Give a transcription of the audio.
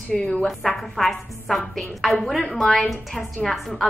To sacrifice something. I wouldn't mind testing out some